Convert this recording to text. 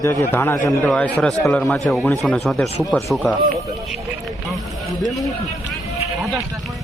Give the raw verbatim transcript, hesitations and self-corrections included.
જે ધાણા છે મિત્રો, આ સરસ કલરમાં છે, ઓગણીસો ને છોતેર, સુપર સૂકા.